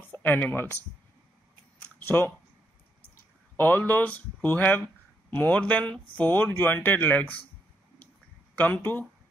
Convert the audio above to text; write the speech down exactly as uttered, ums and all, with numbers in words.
Animals. So all those who have more than four jointed legs come to.